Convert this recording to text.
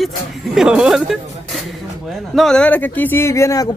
No, de veras que aquí sí vienen a